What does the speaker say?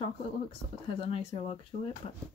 Chocolate look, so it has a nicer look to it, but.